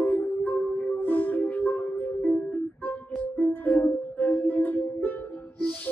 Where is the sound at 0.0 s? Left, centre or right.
Left.